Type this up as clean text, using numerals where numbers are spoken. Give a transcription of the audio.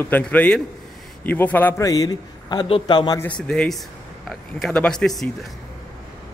O tanque para ele e vou falar para ele adotar o Max S10 em cada abastecida.